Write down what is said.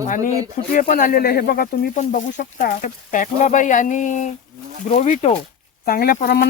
आणि फुटवे पण आलेले आहे. हे बघा, तुम्ही पण बघू शकता. पॅकलाबाई आणि ग्रोविटो चांगल्या प्रमाणात.